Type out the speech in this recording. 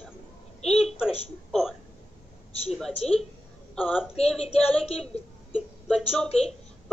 एक प्रश्न और, शिवा जी, आपके विद्यालय के बच्चों के।